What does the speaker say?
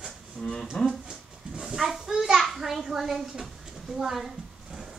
Mm-hmm. I threw that pine cone into the water.